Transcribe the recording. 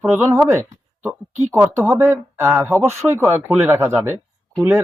প্রয়োজন হবে। তো কি করতে হবে? অবশ্যই খুলে রাখা যাবে, খুলে।